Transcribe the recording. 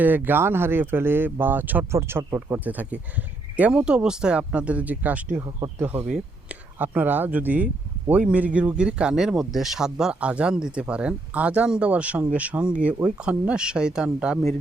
গান হারিয়ে ফেলে বা ছটফট ছটফট করতে থাকে। এমতো অবস্থায় আপনাদের যে কাজটি করতে হবে, আপনারা যদি ওই মৃগী রোগীর কানের মধ্যে 7বার আজান দিতে পারেন, আজান দেওয়ার সঙ্গে সঙ্গে ওই খন্যাস শয়তানটা।